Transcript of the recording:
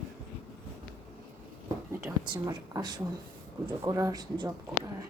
এটা হচ্ছে আমার আসন, পুজো করার, জপ করার।